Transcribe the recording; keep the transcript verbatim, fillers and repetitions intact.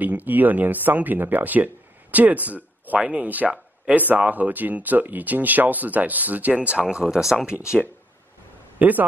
零一二年商品的表现，借此怀念一下 S R 合金这已经消逝在时间长河的商品线。S R。